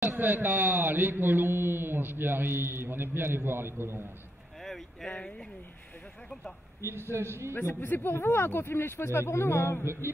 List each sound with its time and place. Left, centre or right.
0.0 s a man's voice: right
4.6 s a sound: centre
6.8 s a man's voice: right
7.8 s speech: left